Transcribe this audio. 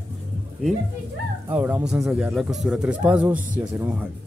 Y ahora vamos a ensayar la costura tres pasos y hacer un ojal.